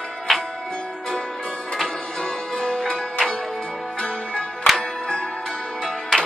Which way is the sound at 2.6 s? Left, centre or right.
Centre.